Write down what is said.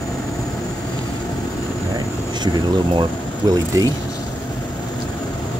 All right, shoot it a little more Willie D.